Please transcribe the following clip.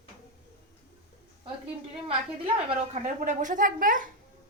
ওই cream team মাখিয়ে দিলাম, এবার ও খাটের উপরে বসে থাকবে।